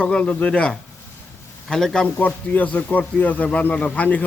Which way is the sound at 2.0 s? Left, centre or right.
Left.